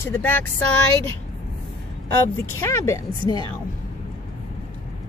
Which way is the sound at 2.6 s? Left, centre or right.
Centre.